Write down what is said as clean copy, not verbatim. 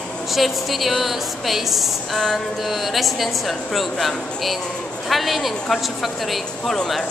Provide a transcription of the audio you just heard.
Shared studio space and residential program in Tallinn in Culture Factory Polymer.